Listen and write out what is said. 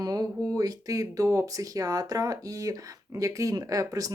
Йти до психіатра, і який призначить.